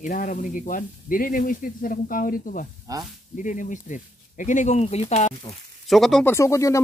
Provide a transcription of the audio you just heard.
Ilahara mo ning gikuan. Dili nimo street sa akong kahoy dito ba? Ha? Dili nimo street. Eh kini kung kuyuta. So katong pagsugod yun na.